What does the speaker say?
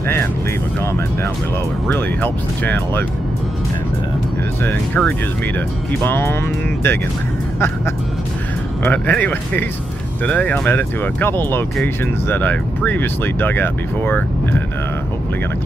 And leave a comment down below. It really helps the channel out, and it encourages me to keep on digging. But anyways, today I'm headed to a couple locations that I've previously dug at before, and hopefully going to